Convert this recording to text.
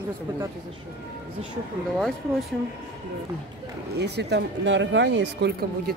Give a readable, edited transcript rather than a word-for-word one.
Спитати за що? За що? Давай спросим. Если там на органе, сколько будет?